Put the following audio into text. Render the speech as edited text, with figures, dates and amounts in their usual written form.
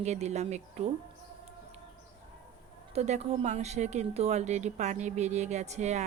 দিলাম একটু। তো দেখো মাংসে কিন্তু অলরেডি পানি বেরিয়ে গেছে।